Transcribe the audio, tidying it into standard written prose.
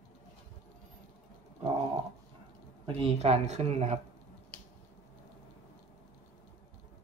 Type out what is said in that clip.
ก็ วิธีการขึ้นนะครับ